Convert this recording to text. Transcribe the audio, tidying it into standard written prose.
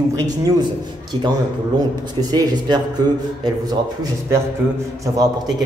Breaking News qui est quand même un peu longue pour ce que c'est. J'espère que elle vous aura plu, j'espère que ça vous aura apporté.